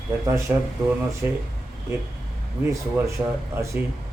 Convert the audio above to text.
त्याचा शत 221 वर्ष अशी.